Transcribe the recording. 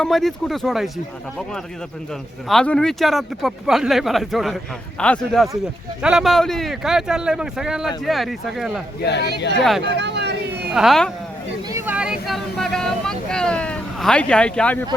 मधीच कुठं सोडायची? आता बघू आता तिथं पण जाऊन तिकडे. अजून विचारात पडलंय मला थोडं. असू द्या, असू द्या. चला माऊली, काय चाललंय मग? सगळ्यांना जय हरी, सगळ्यांना जय हरी. हा. तुम्ही वारी करून बघा, मग कळेल. हाय की, हाय की, आम्ही पण.